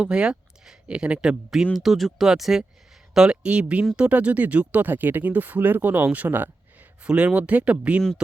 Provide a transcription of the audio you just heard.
ভাইয়া, এখানে একটা বৃন্ত যুক্ত আছে। তাহলে এই বৃন্তটা যদি যুক্ত থাকে, এটা কিন্তু ফুলের কোনো অংশ না, ফুলের মধ্যে একটা বৃন্ত।